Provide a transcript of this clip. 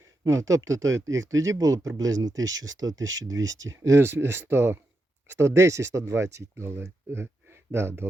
Ну, тобто, то, як тоді було приблизно 1100, 1200, 100, 110, 120 доларів. Да, доларів.